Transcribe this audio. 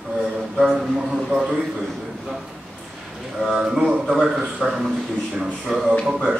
Далі можна дати відповідь? Да? Ну, давайте скажемо таким чином, що, по-перше,